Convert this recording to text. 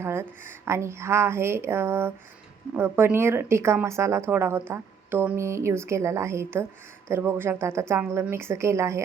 हळद. आणि हा आहे पनीर टिक्का मसाला थोडा होता, तो मी यूज केलेला आहे इथं. तर बघू शकता, आता चांगलं मिक्स केलं आहे.